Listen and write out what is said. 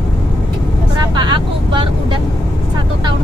Berapa? Aku baru udah 1 tahun.